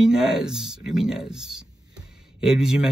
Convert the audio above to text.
Lumineuse, lumineuse. Et elle lui dit, ma